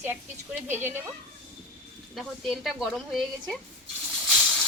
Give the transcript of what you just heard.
এক পিস করে ভেজে নেব। দেখো তেলটা গরম হয়ে গেছে।